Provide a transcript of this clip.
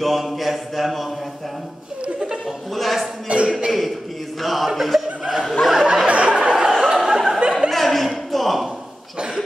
Kezdem a hetem, a koleszt még négy kézláb is megvan. Nem ittam, csak.